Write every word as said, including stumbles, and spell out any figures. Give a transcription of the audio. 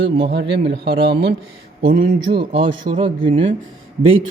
Muharremül Haram'ın onuncu Aşura günü Beyt.